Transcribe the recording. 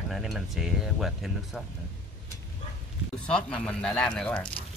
Nữa nên mình sẽ quẹt thêm nước sốt nữa. Nước sốt mà mình đã làm này các bạn.